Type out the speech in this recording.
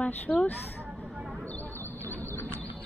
My shoes.